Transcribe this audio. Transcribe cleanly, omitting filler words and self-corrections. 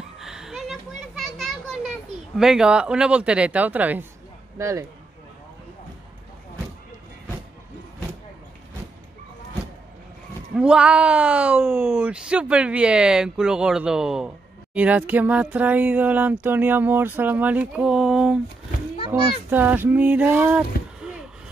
No puedo saltar con así. Venga, va, una voltereta otra vez. Dale. ¡Wow! ¡Súper bien, culo gordo! Mirad que me ha traído el Antonio Amor, salam alaikum. ¿Cómo estás? Mirad.